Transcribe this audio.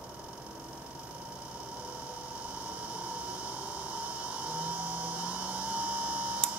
(no speech)